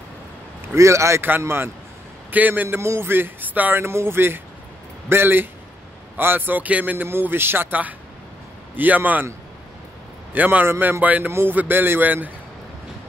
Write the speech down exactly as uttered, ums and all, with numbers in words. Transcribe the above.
Real icon, man. Came in the movie, star in the movie Belly. Also came in the movie Shatta. Yeah, man. Yeah, man, remember in the movie Belly when